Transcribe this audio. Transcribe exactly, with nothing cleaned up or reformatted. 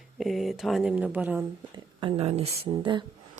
E, Tanemle Baran anneannesinde.